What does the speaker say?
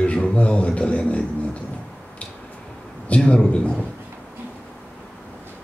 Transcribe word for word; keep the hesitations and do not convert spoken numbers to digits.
Журнал, это Лена Игнатова. Дина Рубина.